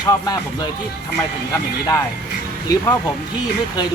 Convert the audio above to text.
ชอบแม่ผมเลยที่ทำไมถึงทำอย่างนี้ได้ หรือพ่อผมที่ไม่เคย